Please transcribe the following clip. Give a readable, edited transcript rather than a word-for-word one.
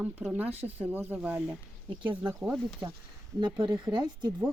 Про наше село Завалля, яке знаходиться на перехресті двох.